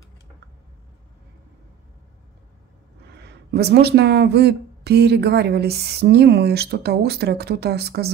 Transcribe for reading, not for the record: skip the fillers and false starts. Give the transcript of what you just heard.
Возможно, вы переговаривались с ним, и что-то острое кто-то сказал.